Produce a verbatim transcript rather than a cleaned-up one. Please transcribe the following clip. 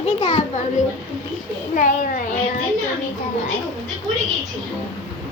আমি। একদিন না আমি ঘুমোতে ঘুমোতে পড়ে গিয়েছিলাম।